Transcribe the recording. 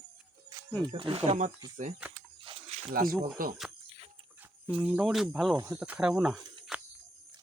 একদম। মারতেছে লাস্ট তো। মোটামুটি ভালো, এটা খারাপও না।